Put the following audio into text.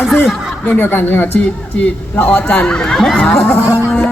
สิ เรื่องเดียวกันใช่ไหมที่ ละออจันทร์